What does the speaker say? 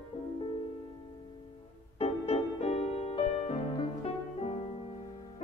(no speech)